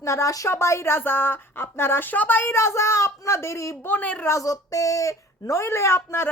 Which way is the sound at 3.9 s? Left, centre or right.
Left.